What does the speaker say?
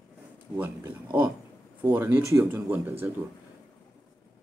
1 belh ang aw. 4 ani 3 awm chuan 1 belh zel tur.